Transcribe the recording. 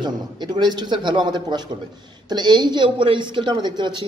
জন্য এটুকু রেজিস্ট্যান্সের ভ্যালু আমাদের প্রকাশ করবে। তাহলে এই যে উপরে স্কেলটা আমরা দেখতে পাচ্ছি।